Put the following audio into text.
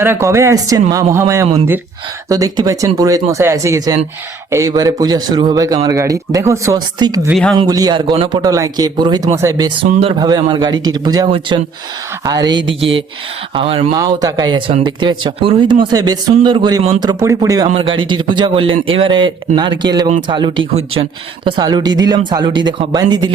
আপনারা কবে আসছেন মা মহামায়া মন্দির? তো দেখতে পাচ্ছেন পুরোহিত মশাই এসে গেছেন। এইবারে পূজা শুরু হবে আমার গাড়ি। দেখো স্বস্তিক বিহাঙ্গুলি আর গণপটল আঁকে পুরোহিত মশাই বেশ সুন্দরভাবে আমার গাড়িটির পূজা করছেন। আর এইদিকে আমার মাও তাকাই আছেন, দেখতে পাচ্ছ। পুরোহিত মশাই বেশ সুন্দর করে মন্ত্র পড়ে পড়ে আমার গাড়িটির পূজা করলেন। এবারে নারকেল এবং সালুটি খুঁজছেন, তো সালুটি দিলাম, সালুটি দেখো বাঁধিয়ে দিলাম।